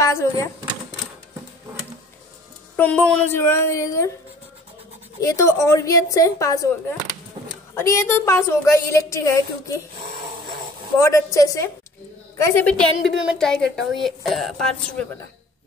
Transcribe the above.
पास हो गया। Tombow mono zero eraser, ये तो और भी अच्छे पास हो गया। और ये तो पास हो गया, इलेक्ट्रिक है क्योंकि बहुत अच्छे से। कैसे भी 10 बीबी में ट्राई करता हूँ ये 5 रुपये वाला।